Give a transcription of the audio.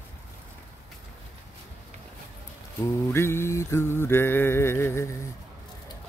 우리들의.